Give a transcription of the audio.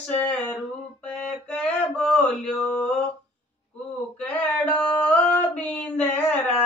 स्वरूप के बोल्यो कुकड़ो बिंदरा।